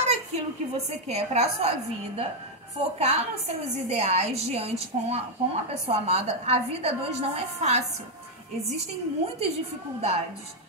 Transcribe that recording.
Aquilo que você quer para a sua vida, focar nos seus ideais diante com a pessoa amada. A vida dois não é fácil. Existem muitas dificuldades.